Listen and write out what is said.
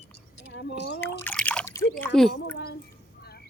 ไปหาหมอแล้วที่ไปหาหมอเมื่อวาน